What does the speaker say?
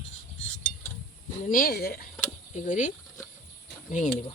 নিয়ে এ করে ভেঙে নেব।